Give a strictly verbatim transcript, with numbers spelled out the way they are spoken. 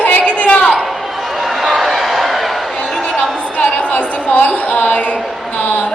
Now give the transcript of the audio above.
ಹೇಗಿದ್ದೀರಾ? ಎಲ್ರಿಗೂ ನಮಸ್ಕಾರ. First of all.